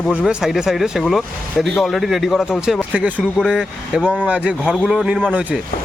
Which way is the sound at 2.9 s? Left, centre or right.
Right.